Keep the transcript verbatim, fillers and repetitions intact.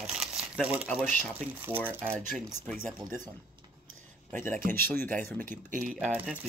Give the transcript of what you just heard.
That was I was shopping for uh, drinks, for example, this one, right? That I can show you guys for making a uh, test.